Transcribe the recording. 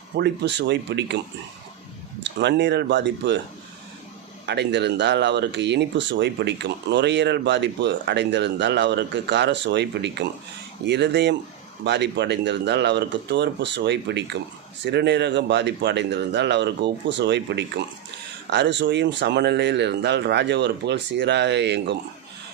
புளிப்பு சுவை பிடிக்கும். மண்ணீரல் பாதிப்பு அடைந்திருந்தால் அவருக்கு இனிப்பு சுவை பிடிக்கும். நுரையீரல் பாதிப்பு அடைந்திருந்தால் அவருக்கு கார சுவை பிடிக்கும். இருதயம் பாதிப்பு அடைந்திருந்தால் அவருக்கு துவர்ப்பு சுவை பிடிக்கும். சிறுநீரகம் பாதிப்பு அடைந்திருந்தால் அவருக்கு உப்பு சுவை பிடிக்கும். அறுசுவையும் சமநிலையில் இருந்தால் ராஜ உறுப்புகள் சீராக இயங்கும்.